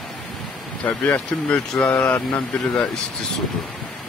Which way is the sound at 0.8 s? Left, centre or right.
Left.